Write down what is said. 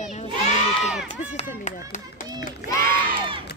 बस मिल लेती बच्चे से चली जाती।